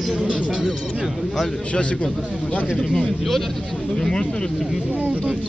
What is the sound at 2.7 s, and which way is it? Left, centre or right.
Speech, centre.